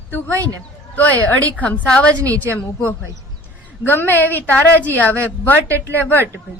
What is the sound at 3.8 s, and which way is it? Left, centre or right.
A woman's voice, left.